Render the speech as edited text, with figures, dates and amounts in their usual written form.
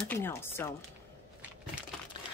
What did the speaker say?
Nothing else. So.